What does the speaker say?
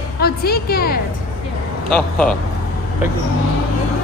Oh, ticket. 아하. Thank you.